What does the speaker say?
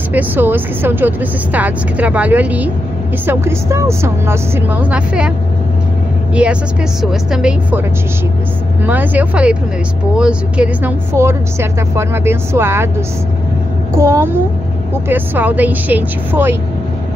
Pessoas que são de outros estados que trabalham ali e são cristãos, são nossos irmãos na fé. E essas pessoas também foram atingidas. Mas eu falei para o meu esposo que eles não foram, de certa forma, abençoados como o pessoal da enchente foi.